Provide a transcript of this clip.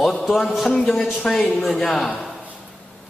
어떠한 환경에 처해 있느냐.